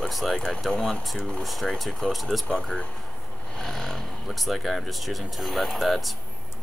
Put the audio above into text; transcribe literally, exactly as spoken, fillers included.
Looks like I don't want to stray too close to this bunker. Um, looks like I'm just choosing to let that.